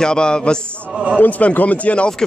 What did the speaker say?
Aber was uns beim Kommentieren aufgefallen